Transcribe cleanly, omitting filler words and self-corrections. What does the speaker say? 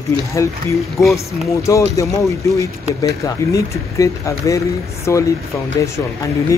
It will help you go smooth. So the more we do it, the better. You need to create a very solid foundation and you need